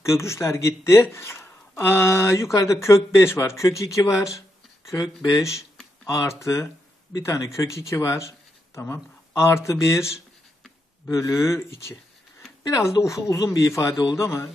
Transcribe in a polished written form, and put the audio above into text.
Kök 3'ler gitti. Yukarıda kök 5 var. Kök 2 var. Kök 5 artı bir tane kök 2 var. Tamam. Artı 1 bölü 2. Biraz da uzun bir ifade oldu ama.